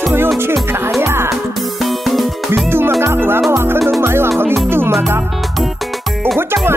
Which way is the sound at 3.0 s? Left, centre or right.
Right.